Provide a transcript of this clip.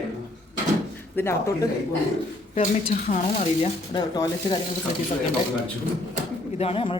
ഇതിന്റെ അകത്തോട്ട് പെർമിറ്റ് ആണോ എന്നറിയില്ല. ഇവിടെ ടോയ്ലറ്റ് കാര്യങ്ങൾ ഫെസിലിറ്റീസ് ഒക്കെ ഉണ്ട്. ഇതാണ് നമ്മുടെ.